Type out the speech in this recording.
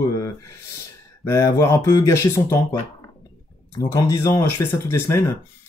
avoir un peu gâché son temps, quoi. Donc en me disant, je fais ça toutes les semaines.